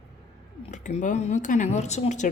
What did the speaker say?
മുറിക്കുമ്പോൾ ഒന്ന് കനം കുറച്ച് മുറിച്ചെടുക്കും.